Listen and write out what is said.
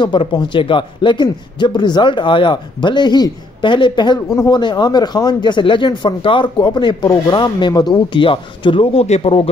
पर पहुंचेगा। लेकिन जब रिजल्ट आया, भले ही पहले पहल उन्होंने आमिर खान जैसे लेजेंड फनकार को अपने प्रोग्राम में मदऊ किया, जो लोगों के प्रोग्राम।